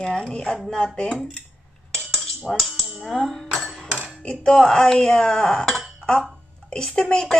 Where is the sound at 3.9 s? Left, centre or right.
Centre.